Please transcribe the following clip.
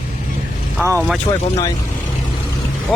เอามาช่วยผมหน่อย